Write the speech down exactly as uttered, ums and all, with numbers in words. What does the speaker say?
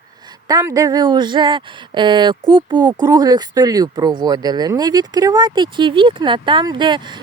Там, де ви вже е, купу круглих столів проводили. Не відкривати ті вікна там, де